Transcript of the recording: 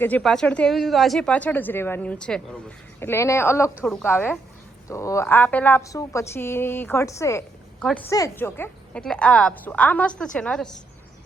કે જે પાછળથી આવ્યું હતું તો આજે પાછળ જ રહેવાનું છે. એટલે એને અલગ થોડુંક આવે. તો આ પહેલાં આપશું, પછી ઘટશે, ઘટશે જ જો કે, એટલે આ આપશું. આ મસ્ત છે નરેશ.